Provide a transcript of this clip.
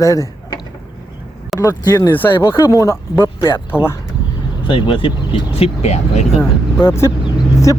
ได้นี่ รถจีนนี่ใส่บ่คือหมู่เนาะเบอร์8เพราะว่า ใส่เบอร์10 18ไว้ เบอร์10